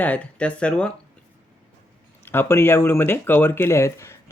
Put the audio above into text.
आहेत, त्या सर्व आपण या व्हिडिओमध्ये कव्हर केले आहेत.